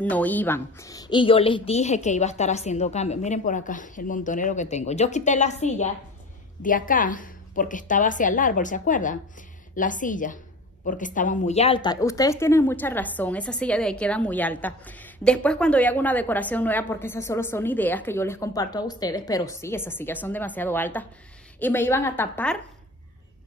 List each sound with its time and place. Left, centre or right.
0.0 s a woman's voice: centre